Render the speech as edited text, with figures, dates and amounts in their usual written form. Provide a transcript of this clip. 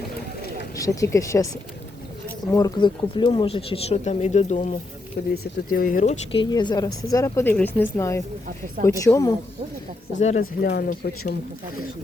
Ще тільки зараз моркви куплю, може, чи що там, і додому. Подивіться, тут і огірочки є зараз. Зараз подивлюсь, не знаю. По чому? Зараз гляну по чому.